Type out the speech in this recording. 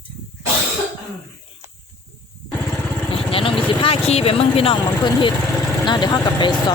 นี่เดี๋ยวน้องมีสิพาขี่ไปเมืองพี่น้องบางเพิ่นเฮ็ดนะเดี๋ยวเฮาก็ไปสอบ